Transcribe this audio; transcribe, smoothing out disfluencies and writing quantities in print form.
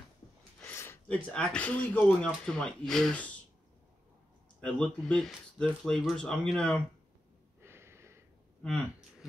It's actually going up to my ears a little bit, the flavors. I'm gonna...